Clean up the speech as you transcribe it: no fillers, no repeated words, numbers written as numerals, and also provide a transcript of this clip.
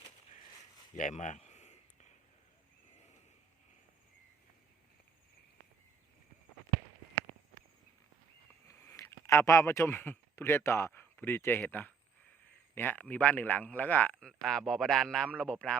ใหญ่มาก พามาชม ทุเรียนต่อพอดีเจอเห็ดนะ เนี่ยฮะมีบ้านหนึ่งหลัง แล้วก็ บ่อบาดาลน้ำระบบน้ำ